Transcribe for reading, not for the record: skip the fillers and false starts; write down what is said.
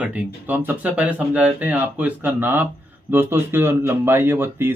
Cutting. तो हम सबसे पहले समझा देते हैं आपको इसका नाप। दोस्तों इसकी जो लंबाई है वो 30